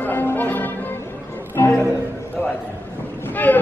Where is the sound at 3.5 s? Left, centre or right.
Left.